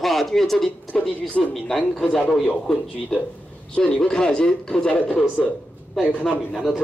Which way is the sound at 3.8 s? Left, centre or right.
Centre.